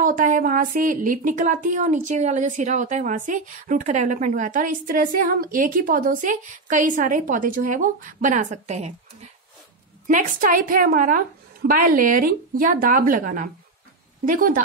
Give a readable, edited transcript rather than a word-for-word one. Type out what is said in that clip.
होता है वहां से लीफ निकल आती है और नीचे वाला जो सिरा होता है वहां से रूट का डेवलपमेंट हो जाता है। और इस तरह से हम एक ही पौधों से कई सारे पौधे जो है वो बना सकते हैं। नेक्स्ट टाइप है हमारा बाय लेयरिंग या दाब लगाना। देखो,